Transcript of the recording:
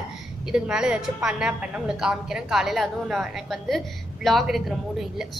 இதுக்கு மேலே ஏதாச்சும் பண்ண உங்களுக்கு காமிக்கிறேன். காலையில் அதுவும் நான் எனக்கு வந்து vlog எடுக்கிற மூடும் இல்லை.